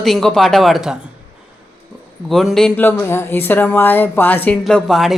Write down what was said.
ఇంకో పాట పాడతా. గొండింట్లో ఇసరమాయ పాసింట్లో పాడి.